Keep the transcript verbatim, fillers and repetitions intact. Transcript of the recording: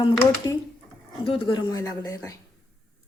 रोटी, दूध गरम व्हायला लागलंय काय.